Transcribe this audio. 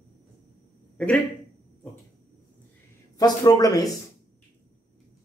Agreed? Okay. First problem is,